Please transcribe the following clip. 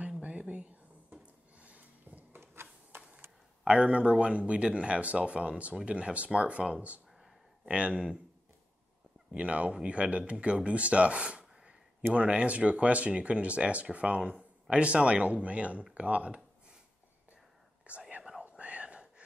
Baby. I remember when we didn't have cell phones, when we didn't have smartphones, and you know, you had to go do stuff. You wanted to answer to a question, you couldn't just ask your phone. I just sound like an old man, God. Because I am an old man.